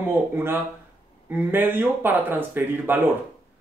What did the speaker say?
un medio para transferir valor.